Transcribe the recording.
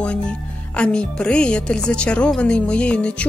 А мій приятель, зачарований моєю нечуваною.